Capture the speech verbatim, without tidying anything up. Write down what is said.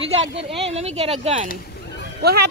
You got good aim. Let me get a gun. What happened?